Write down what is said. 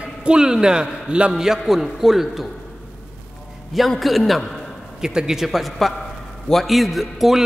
Qulna lam yakun qultu. Yang keenam, kita pergi cepat-cepat. Wa idh.